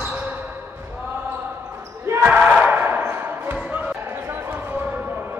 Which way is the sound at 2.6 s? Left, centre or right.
Right.